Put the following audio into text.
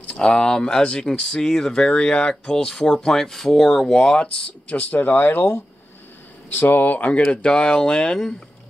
As you can see, the Variac pulls 4.4 watts just at idle. So I'm going to dial in.